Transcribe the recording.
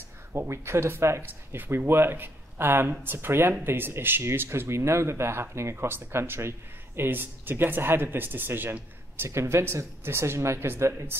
What we could affect if we work to preempt these issues, because we know that they're happening across the country, is to get ahead of this decision, to convince decision makers that it's